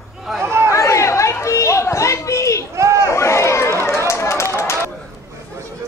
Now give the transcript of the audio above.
Ајде, Лепи, лепи!